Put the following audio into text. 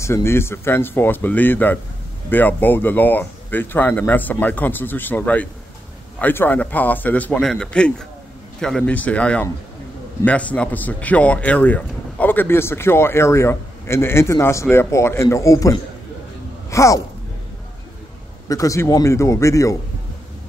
Indies Defense Force believe that they are above the law. They trying to mess up my constitutional right. I trying to pass to this one in the pink, telling me say I am messing up a secure area. How it could be a secure area in the international airport in the open? How? Because he want me to do a video.